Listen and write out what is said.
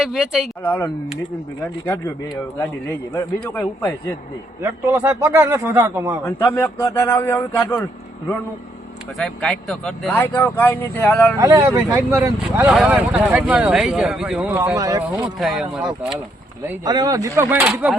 વેચાઈ. હાલો હાલો નીતિનભાઈ, ગાડી કાઢજો બે, હવે ગાડી લઈ જાય, બરાબર? બીજો કઈ ઉપાય છે જ નહીં. એક તો ઓલો સાહેબ પગાર નથી વધારતો મારો. અને તમે એક તો અત્યારે આવી આવી કાઢો રોનું. પણ સાહેબ, કાંઈક તો કરી દે. કાંઈ કરો, કાંઈ નહીં થાય. હાલો હાલો. હાલે ભાઈ, સાઈડમાં રહે ને તું. હાલો, હાલો, મોટા સાઈડમાં રહો. લઈ જાઓ, બીજું હું થાય, હું થાય અમારે તો. હાલો, લઈ જાઓ. અરે ઓલા દીપકભાઈ, દીપક.